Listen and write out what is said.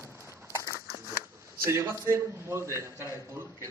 Se llegó a hacer un molde de la cara de Paul que